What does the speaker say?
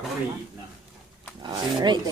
Alright.